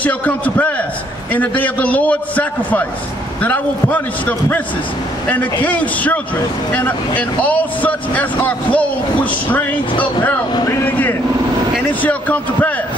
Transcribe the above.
Shall come to pass in the day of the Lord's sacrifice that I will punish the princes and the king's children and all such as are clothed with strange apparel. Read it again. And it shall come to pass.